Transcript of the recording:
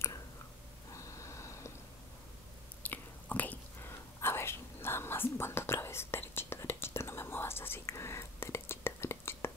Ok, a ver, nada más ponte otra vez derechito, derechito, no me muevas así. Derechito, derechito.